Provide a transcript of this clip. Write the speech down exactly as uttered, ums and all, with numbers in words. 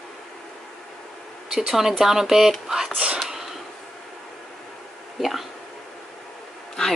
to tone it down a bit, but yeah. I